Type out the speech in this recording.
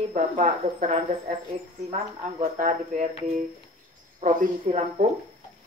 Bapak Dr. Andes FX Siman, anggota DPRD Provinsi Lampung.